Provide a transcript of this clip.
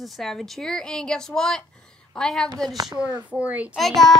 Savage here, and guess what? I have the Destroyer 418. Hey guys.